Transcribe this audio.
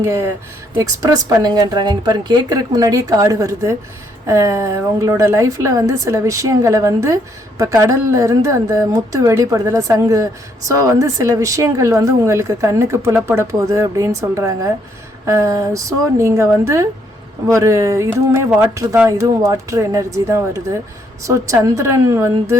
நீங்கள் எக்ஸ்ப்ரெஸ் பண்ணுங்கன்றாங்க. இங்கே பாருங்க, கேட்குறதுக்கு முன்னாடியே கார்டு வருது. உங்களோட லைஃப்பில் வந்து சில விஷயங்களை வந்து இப்போ கடல்ல இருந்து அந்த முத்து வெளிப்படுதில் சங்கு, ஸோ வந்து சில விஷயங்கள் வந்து உங்களுக்கு கண்ணுக்கு புலப்பட போகுது அப்படின்னு சொல்கிறாங்க. ஸோ நீங்கள் வந்து ஒரு இதுவுமே வாட்ரு தான், இதுவும் வாட்ரு எனர்ஜி தான் வருது. ஸோ சந்திரன் வந்து.